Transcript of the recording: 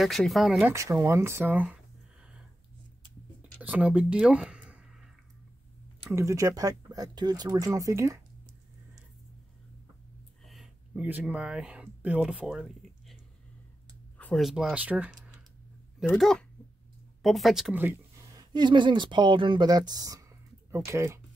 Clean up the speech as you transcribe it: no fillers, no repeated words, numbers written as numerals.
Actually found an extra one, so it's no big deal. Give the jetpack back to its original figure. I'm using my build for his blaster. There we go. Boba Fett's complete. He's missing his pauldron, but that's okay.